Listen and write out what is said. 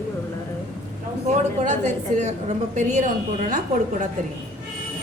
கோடு கோடாக தெரியும். ரொம்ப பெரிய ரவுண்ட் போடுறோன்னா கோடு கோடாக தெரியும்.